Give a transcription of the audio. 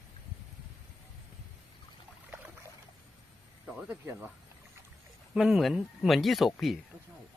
จอกแล้วตะเพียนวะ มันเหมือนยี่สกพี่ ไม่ใช่